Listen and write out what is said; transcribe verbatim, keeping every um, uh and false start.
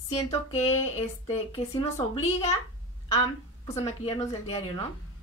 Siento que, este, que sí nos obliga a, pues, a maquillarnos del diario, ¿no?